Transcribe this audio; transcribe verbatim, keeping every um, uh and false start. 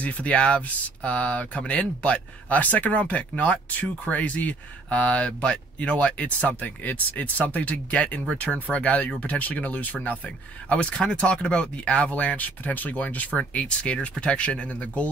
For the Avs uh, coming in, but uh, second round pick, not too crazy, uh, but you know what? It's something. It's it's something to get in return for a guy that you were potentially going to lose for nothing. I was kind of talking about the Avalanche potentially going just for an eight skaters protection and then the goalie.